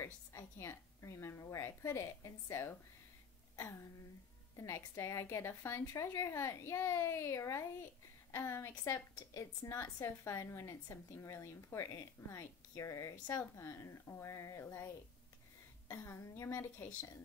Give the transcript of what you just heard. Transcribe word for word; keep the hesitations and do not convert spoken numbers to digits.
I can't remember where I put it. And so um, the next day I get a fun treasure hunt. Yay, right? Um, except it's not so fun when it's something really important, like your cell phone or like um, your medication.